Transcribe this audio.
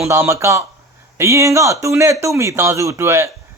သာမက အရင်ကသူနဲ့သူ့မိသားစုအတွက်